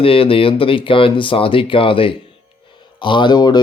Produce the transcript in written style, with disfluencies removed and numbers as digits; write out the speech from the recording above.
നിയന്ത്രിക്കാൻ സാധിക്കാതെ ആരോട്